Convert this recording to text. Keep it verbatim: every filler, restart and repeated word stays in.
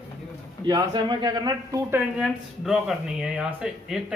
यहाँ से हमें क्या करना है, to tangents draw करनी है। यहाँ से एक।